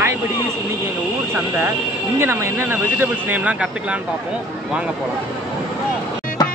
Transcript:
Hi buddies, இன்றைக்கி எங்கள் ஊர் சந்தை. இங்கே நம்ம என்னென்ன வெஜிடபிள்ஸ் நேம்லாம் கற்றுக்கலான்னு பார்ப்போம். வாங்க போகலாம்.